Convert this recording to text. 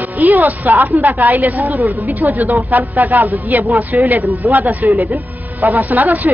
İyi olsa altındaki ailesi dururdu. Bir çocuğu da ortalıkta kaldı diye buna söyledim. Buna da söyledim. Babasına da söyledim.